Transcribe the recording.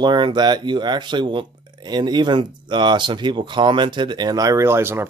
Learned that you actually will, and even some people commented, and I realized on a